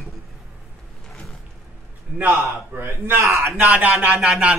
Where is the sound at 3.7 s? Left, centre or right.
Right.